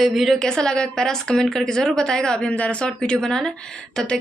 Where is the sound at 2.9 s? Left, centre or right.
Left.